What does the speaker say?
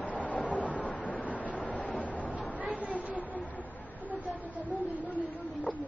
はいはいはいはいはい。赤ちゃん赤ちゃん、飲んでる飲んでる飲んでる飲んでる。